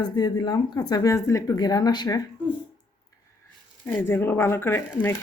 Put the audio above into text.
দিয়ে দিলাম, কাঁচা পেঁয়াজ দিলে একটু ঘেরান আসে। এই যেগুলো ভালো করে মেখে।